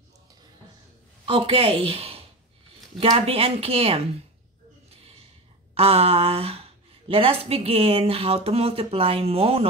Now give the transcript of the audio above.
Okay, Gabby and Kim. Let us begin how to multiply mono.